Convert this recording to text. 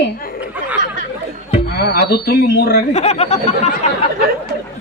ಅದು ತುಂಬಿ ಮೂರಾಗ.